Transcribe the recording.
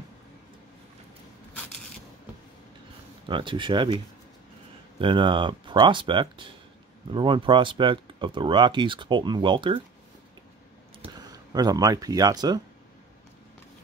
Not too shabby. Then prospect, number one prospect of the Rockies, Colton Welker. There's a Mike Piazza.